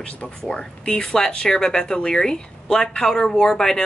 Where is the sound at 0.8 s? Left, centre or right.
Centre.